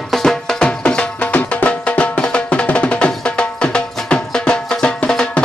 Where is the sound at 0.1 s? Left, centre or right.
Centre.